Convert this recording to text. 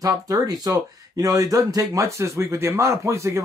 30. So, you know, it doesn't take much this week with the amount of points they give.